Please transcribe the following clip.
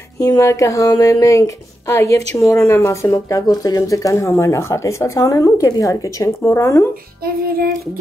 Հիմա կհամեմենք, եւ չմոռանամ ասեմ, օգտագործել եմ ձկան համար նախատեսված համեմունք եւ իհարկե չենք մոռանում։ Եվ իրար։